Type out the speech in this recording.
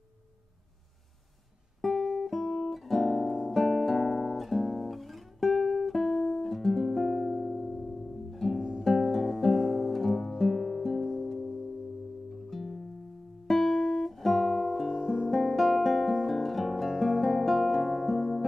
(no speech)